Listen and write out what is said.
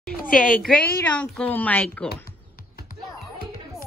Say great Uncle Michael.